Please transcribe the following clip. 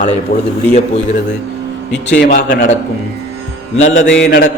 நாளைய பொழுது விடியப் போகிறது. நிச்சயமாக நடக்கும். நல்லதே நடக்கும்.